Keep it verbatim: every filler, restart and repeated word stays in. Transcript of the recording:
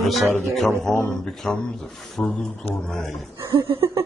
Decided to come home and become the frugal gourmet.